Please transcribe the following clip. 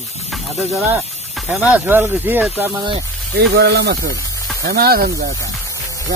আৰু যাৰা ফেমাছ শুৱালকুছি, তাৰমানে এই বৰালি মাছৰ ফেমাছ আঞ্জা এটা।